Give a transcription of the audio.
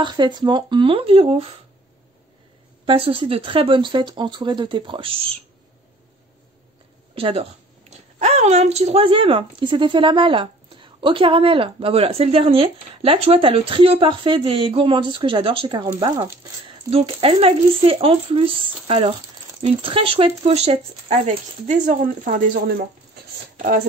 Parfaitement mon bureau. Passe aussi de très bonnes fêtes entourée de tes proches. J'adore. Ah, on a un petit troisième. Il s'était fait la malle. Au caramel. Bah voilà, c'est le dernier. Là, tu vois, t'as le trio parfait des gourmandises que j'adore chez Carambar. Donc, elle m'a glissé en plus, alors, une très chouette pochette avec des ornements. C'est